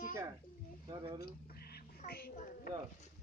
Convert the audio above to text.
सरहरू र।